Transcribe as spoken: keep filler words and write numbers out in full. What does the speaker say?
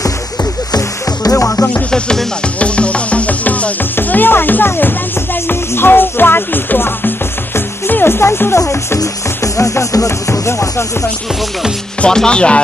昨天晚上就在这边来，我早上那个就在。昨天晚上有山猪在这边偷挖地瓜，这边有山猪的痕迹。你看像这个，昨天晚上就山猪偷的。抓起来。